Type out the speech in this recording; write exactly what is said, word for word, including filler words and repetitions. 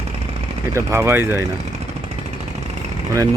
এটা ভাবাই যায় না। মানে।